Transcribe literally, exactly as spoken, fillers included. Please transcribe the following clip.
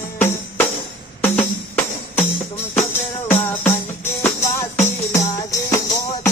तुम तो बिरवा बन के पासी लागे बहुत।